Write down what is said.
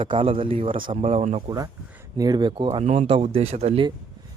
ಸಕಾಲದಲ್ಲಿ ಇವರ ಸಂಬಳವನ್ನು ಕೂಡ ನೀಡಬೇಕು ಅನ್ನುವಂಥ ಉದ್ದೇಶದಲ್ಲಿ.